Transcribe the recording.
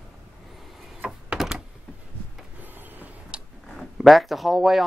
Back the hallway.